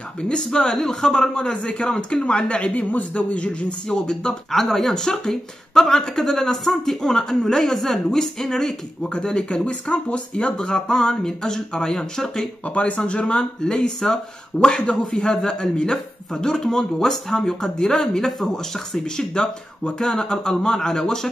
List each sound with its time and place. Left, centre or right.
0.2 s speech: left
3.9 s speech: left
4.5 s speech: centre
7.0 s speech: left
9.1 s speech: left
9.8 s speech: left
10.6 s speech: left
12.6 s speech: left
13.2 s speech: left
15.0 s speech: centre
16.3 s speech: centre
19.0 s speech: left